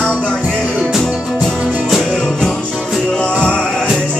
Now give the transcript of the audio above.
How about you? Well, don't you realize?